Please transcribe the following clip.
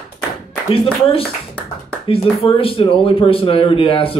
He's the first and only person I ever did acid.